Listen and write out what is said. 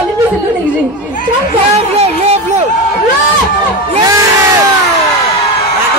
Left, left, left, left. Right. Left.